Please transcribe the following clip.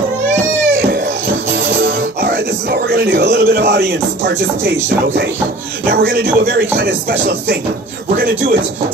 All right, this is what we're gonna do. A little bit of audience participation, okay? Now we're gonna do a very kind of special thing. We're gonna do it.